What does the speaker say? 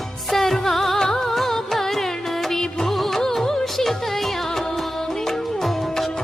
സർവാഭരണ വിഭൂഷിതയാമി.